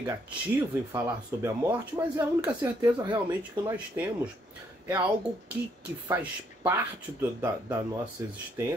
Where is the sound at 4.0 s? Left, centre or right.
Centre.